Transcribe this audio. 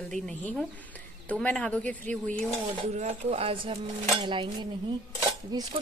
जल्दी नहीं हूँ। तो मैं नहा धो के फ्री हुई हूँ और दुर्गा को आज हम नहलाएंगे नहीं क्योंकि इसको।